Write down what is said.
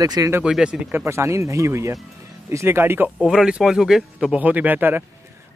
Accident है, कोई भी ऐसी दिक्कत परेशानी नहीं हुई है। इसलिए गाड़ी का ओवरऑल रिस्पॉन्स हो गए तो बहुत ही बेहतर है।